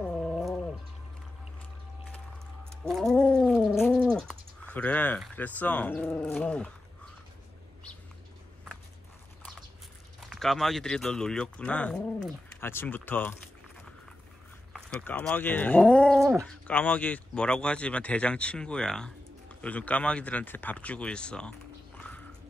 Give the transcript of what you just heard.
그래, 그랬어. 까마귀들이 널 놀렸구나. 아침부터. 까마귀 뭐라고 하지만 대장 친구야. 요즘 까마귀들한테 밥 주고 있어.